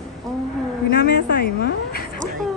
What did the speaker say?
โอ้โห ดูหน้าแม่ใสมาก